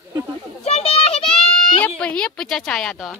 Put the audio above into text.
Jaldi ahibi. Hiye pe chacha ya do.